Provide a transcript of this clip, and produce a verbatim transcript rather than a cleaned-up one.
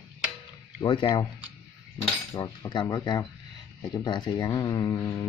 Gối cao, rồi cam gối cao thì chúng ta sẽ gắn.